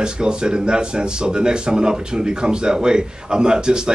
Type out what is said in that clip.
skill set in that sense. So the next time an opportunity comes that way, I'm not just